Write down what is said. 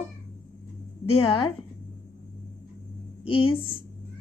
There is